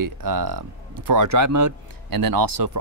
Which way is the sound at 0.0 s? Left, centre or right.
Right.